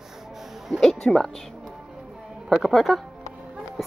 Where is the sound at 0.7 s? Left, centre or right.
Centre.